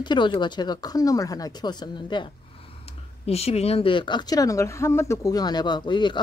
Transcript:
시티로즈가 제가 큰 놈을 하나 키웠었는데 22년도에 깍지라는 걸 한 번도 구경 안 해봐갖고 이게.